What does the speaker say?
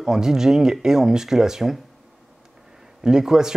En DJing et en musculation. L'équation